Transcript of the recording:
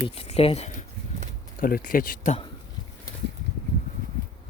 Dlej, tau lwm dlej tsis tau.